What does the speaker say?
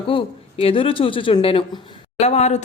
ఎదురు చూచుచుండెను. తెల్లవారు.